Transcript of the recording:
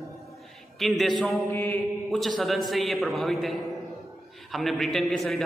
किन देशों के उच्च सदन से ये प्रभावित है? हमने ब्रिटेन के संविधान।